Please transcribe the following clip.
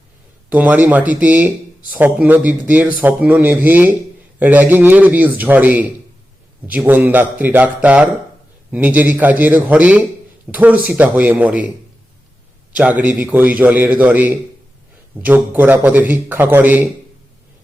তোমারই মাটিতে স্বপ্নদীপদের স্বপ্ন নেভে র্যাগিংয়ের বীজ ঝরে। জীবনদাত্রী ডাক্তার নিজেরই কাজের ঘরে ধর্ষিতা হয়ে মরে। চাকরি বিকই জলের দরে, যোগ্যরা পদে ভিক্ষা করে।